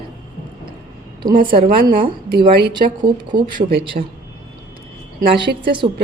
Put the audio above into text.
तुम्हा सर्वांना दिवाळीच्या खूप खूप शुभेच्छा. नाशिकचे.